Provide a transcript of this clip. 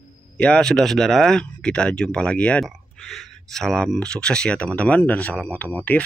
Ya saudara-saudara, kita jumpa lagi ya. Salam sukses ya teman-teman, dan salam otomotif.